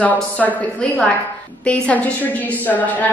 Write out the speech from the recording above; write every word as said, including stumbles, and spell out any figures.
So quickly. Like, these have just reduced so much, and I